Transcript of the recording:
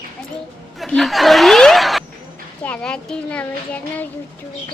কি করি? সারাদিন আমি যেন।